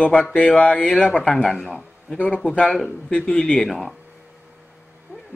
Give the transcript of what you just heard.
සුවපත් වේවා කියලා පටන් ගන්නවා. එතකොට කුසල් සිතුවිලි එනවා.